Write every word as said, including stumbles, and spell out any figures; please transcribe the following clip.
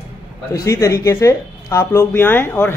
तो इसी तरीके से आप लोग भी आएँ और।